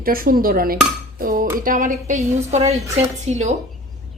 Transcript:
এটা সুন্দর অনেক। তো এটা আমার একটা ইউজ করার ইচ্ছা ছিল।